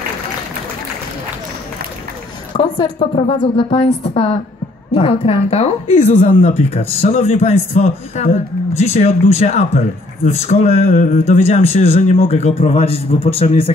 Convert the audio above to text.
Koncert poprowadzą dla Państwa Michał Trandał i Zuzanna Pikacz. Szanowni Państwo, Witamy. Dzisiaj odbył się apel. W szkole dowiedziałem się, że nie mogę go prowadzić, bo potrzebny jest